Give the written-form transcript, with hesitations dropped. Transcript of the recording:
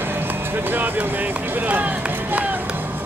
Good job, young man. Keep it up.